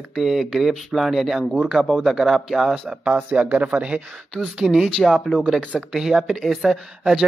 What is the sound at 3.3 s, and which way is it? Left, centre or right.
Speech, right.